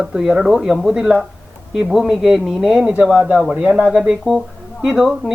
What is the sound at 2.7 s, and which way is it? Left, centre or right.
Speech, right.